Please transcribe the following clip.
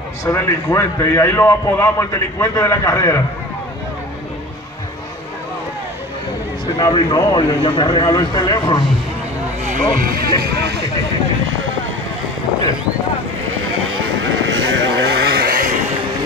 Ese delincuente, y ahí lo apodamos el delincuente de la carrera. Ese Navi no, ya me regaló el teléfono. No.